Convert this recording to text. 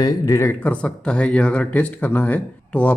Detect कर सकता है, यह अगर टेस्ट करना है तो आप।